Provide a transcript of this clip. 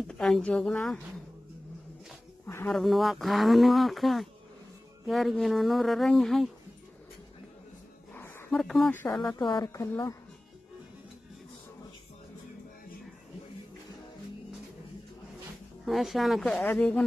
Aan joognaa, waxaan rabna waa qaadanay, waa kaay gaarigeena waa noo raran yahay. Marka maasha Allah, tabaaraka Allah. Meeshaana ka adeegan.